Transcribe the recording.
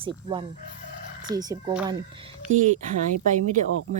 40 วัน 40 กว่าวันที่หายไปไม่ได้ออกมา